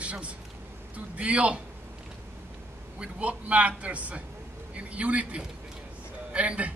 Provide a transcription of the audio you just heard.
To deal with what matters in unity and